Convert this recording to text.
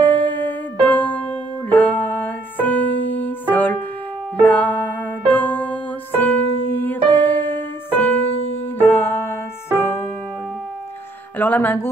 Ré, Do, La, Si, Sol, La, Do, Si, Ré, Si, La, Sol. Alors la main gauche.